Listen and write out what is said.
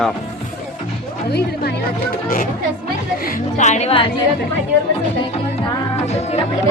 पाणी वाहतंय.